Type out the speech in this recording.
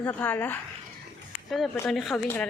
สะพานแล้ว ก็จะไปตรงนี้เขาวิ่งกันแล้ว